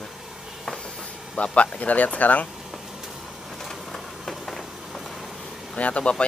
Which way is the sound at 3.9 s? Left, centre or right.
Centre.